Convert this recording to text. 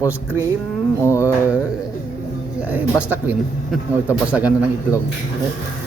Cream o ay, basta cream. O ito, basagan na ng itlog.